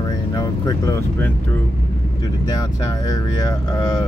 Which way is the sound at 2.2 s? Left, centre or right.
Centre.